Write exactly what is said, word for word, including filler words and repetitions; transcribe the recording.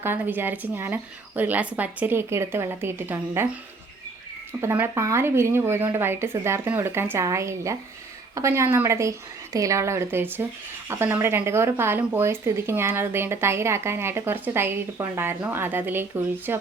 വിചാരിച്ച് ഞാൻ ഒരു ഗ്ലാസ് പച്ചരിയൊക്കെ എടുത്ത് വെള്ളത്തിൽ ഇട്ടിട്ടുണ്ട്. അപ്പോൾ നമ്മുടെ പാല് പിരിഞ്ഞു പോയതുകൊണ്ട് വൈകിട്ട് സിദ്ധാർത്ഥിന് കൊടുക്കാൻ ചായയില്ല. അപ്പോൾ ഞാൻ നമ്മുടെ തേ തേയിലവെള്ളം എടുത്ത് വെച്ചു. അപ്പോൾ നമ്മുടെ രണ്ട് കവറ് പാലും പോയ സ്ഥിതിക്ക് ഞാനത് ദേണ്ട തൈരാക്കാനായിട്ട് കുറച്ച് തൈര് ഇരിപ്പുണ്ടായിരുന്നു, അത് അതിലേക്ക് ഒഴിച്ചു.